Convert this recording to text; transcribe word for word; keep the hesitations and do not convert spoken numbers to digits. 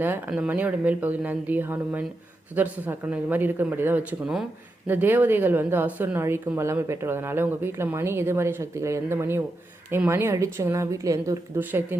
அந்த மணியோட மேல் பகுதி நந்தி, ஹனுமன், சுதர்ச சக்கரம் இது மாதிரி இருக்கிறபடி தான் வச்சுக்கணும். இந்த தேவதைகள் வந்து அசுரன் அழிக்கும் வல்லமை பெற்றதுனால உங்கள் வீட்டில் மணி எதிர்மறை சக்திகளை எந்த மணியும் நீங்கள் மணி அடிச்சிங்கன்னா வீட்டில் எந்த ஒரு துர்சக்தியும்.